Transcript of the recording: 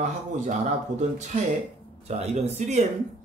하고 이제 알아보던 차에, 자, 이런 3M.